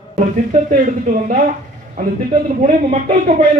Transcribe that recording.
ஒரு திட்டத்தை எடுத்துட்டு வந்தா அந்த திட்டத்தின் மூலம் மக்களுக்கு பயன்.